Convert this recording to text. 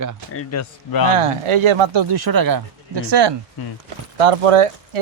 হ্যাঁ, এই যে মাত্র 200 টাকা, দেখছেন? তারপরে।